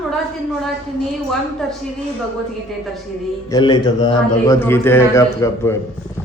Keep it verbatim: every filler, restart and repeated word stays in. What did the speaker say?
ನೋಡಾತೀನಿ ನೋಡಾತೀನಿ, ಒಂದ್ ತರ್ಸಿದಿ, ಭಗವದ್ಗೀತೆ ತರ್ಸಿದಿ. ಎಲ್ಲೈತದ ಭಗವದ್ಗೀತೆ? ಗಪ್ ಗಪ್.